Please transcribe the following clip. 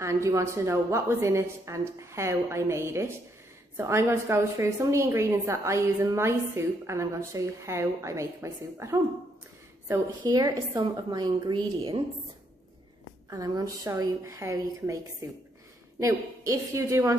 And you want to know what was in it and how I made it. So I'm going to go through some of the ingredients that I use in my soup, and I'm going to show you how I make my soup at home. So here is some of my ingredients, and I'm going to show you how you can make soup. Now, if you do want